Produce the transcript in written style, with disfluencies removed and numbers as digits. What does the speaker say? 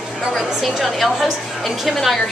But we're at the St. John Ale House, and Kim and I are